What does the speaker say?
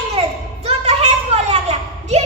इंग्रजी. जो तो हेच बोलू लागला.